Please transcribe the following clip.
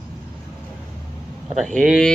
आता हे.